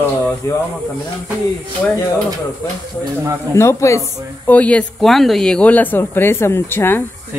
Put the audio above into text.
Si vamos caminando, sí, llega uno, pero pues. No, pues, hoy es cuando llegó la sorpresa, mucha. Sí.